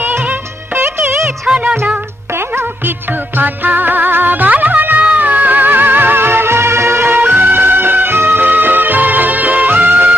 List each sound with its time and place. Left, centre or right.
0.3 s music of bollywood: right
1.5 s music: centre
2.6 s music: right